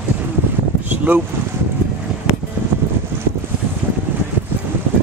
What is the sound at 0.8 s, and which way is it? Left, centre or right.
Boat, right.